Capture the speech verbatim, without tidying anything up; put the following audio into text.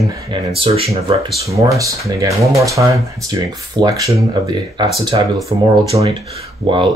And insertion of rectus femoris. And again, one more time, it's doing flexion of the acetabulofemoral joint while